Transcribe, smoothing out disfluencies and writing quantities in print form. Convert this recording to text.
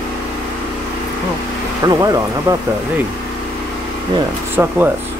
Well, turn the light on. How about that? Hey, yeah, suck less.